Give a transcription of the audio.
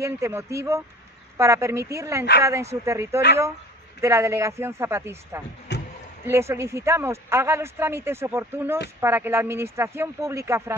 Motivo para permitir la entrada en su territorio de la delegación zapatista. Le solicitamos haga los trámites oportunos para que la Administración pública francesa.